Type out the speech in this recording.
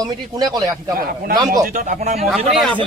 Committee কোনে ক'লে ইয়াত শিকাব? নাম কওক। আপোনাৰ মছজিদত।